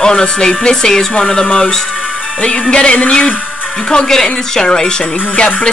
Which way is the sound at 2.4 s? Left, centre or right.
Left.